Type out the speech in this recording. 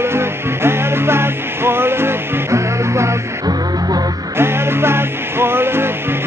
Er det fast trollet? Er det fast trollet?